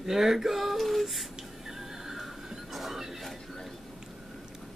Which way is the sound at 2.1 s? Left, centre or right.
Centre.